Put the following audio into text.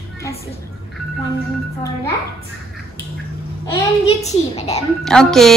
Let's see. One for that. And your tea, madam. Okay.